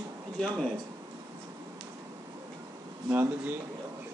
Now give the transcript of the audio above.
Pedir a média. Nada de.